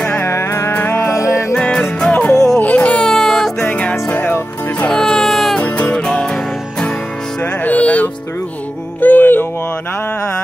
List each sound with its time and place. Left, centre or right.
0.1 s music: left
1.0 s music: left
1.5 s music: centre
3.1 s music: centre
3.6 s music: centre
4.8 s music: centre
5.6 s music: left
9.0 s a sound: left